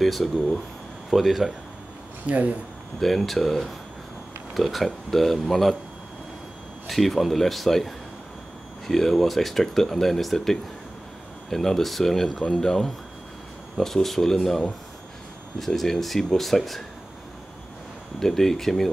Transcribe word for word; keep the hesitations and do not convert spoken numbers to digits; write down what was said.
Days ago, four days, right? Yeah, yeah. Then the, the, the molar teeth on the left side here was extracted under anesthetic, and now the swelling has gone down, not so swollen now. As you can see both sides. That day it came in.